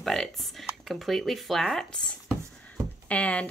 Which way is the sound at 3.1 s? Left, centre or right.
Left.